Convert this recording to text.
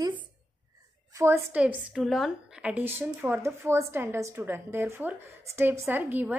First steps to learn addition for the first standard student. Therefore, steps are given.